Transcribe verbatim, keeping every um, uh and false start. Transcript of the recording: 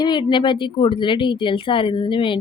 ഈ വീടിനെ പറ്റി കൂടുതൽ ഡീറ്റെയിൽസ് അറിയുന്നതിന് വേണ്ടി.